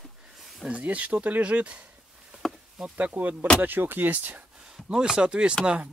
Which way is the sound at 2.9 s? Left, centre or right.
Right.